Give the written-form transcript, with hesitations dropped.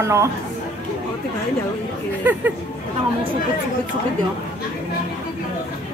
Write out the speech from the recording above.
Oh, tiba njaluk iki. Kita ngomong supit supit supit ya.